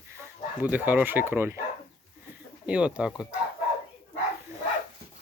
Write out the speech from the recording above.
Буде хороший кроль. І отак от.